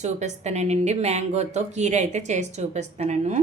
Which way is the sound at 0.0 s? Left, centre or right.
Right.